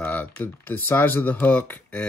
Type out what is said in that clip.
The size of the hook.